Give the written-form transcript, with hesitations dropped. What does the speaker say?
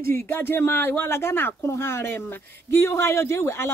Ji gaje ma iwala ga na-akụrụ ha arị mma gị yo ha yo je ewe ala.